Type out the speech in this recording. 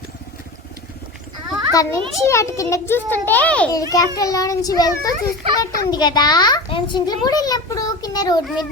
ఇక్కడ నుంచి అటు కిందకి చూస్తుంటే హెలికాప్టర్ లో నుంచి వెళ్తూ చూస్తున్నట్టుంది కదా. మేము చింతలపూడి వెళ్ళినప్పుడు కింద రోడ్డు మీద.